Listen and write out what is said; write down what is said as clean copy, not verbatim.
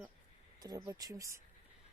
Треба чимось.